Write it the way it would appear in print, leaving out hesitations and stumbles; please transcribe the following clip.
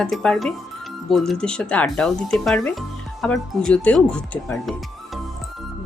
পারবে, বন্ধুদের সাথে আড্ডাও দিতে পারবে, আবার পুজোতেও ঘুরতে পারবে।